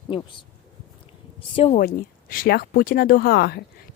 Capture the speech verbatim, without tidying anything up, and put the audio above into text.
News. Сьогодні шлях Путіна до Гааги.